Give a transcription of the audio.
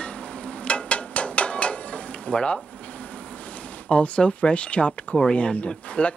Voilà. Also fresh chopped coriander.